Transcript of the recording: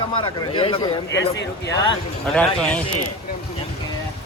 80 રૂપિયા. 1880. એમ કે.